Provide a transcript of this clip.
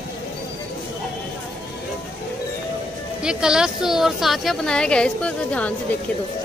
ये कलश और साथिया बनाया गया है, इसको ध्यान से देखिए दोस्तों।